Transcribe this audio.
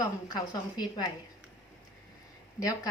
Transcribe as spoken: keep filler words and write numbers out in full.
องเขาซองฟีดไว้ เดี๋ยว